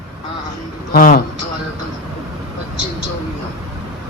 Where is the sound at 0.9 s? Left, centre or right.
Left.